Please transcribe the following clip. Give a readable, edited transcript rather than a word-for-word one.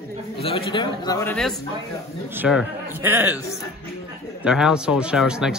Is that what you're doing? Is that what it is? Sure. Yes. Their household shower snakes.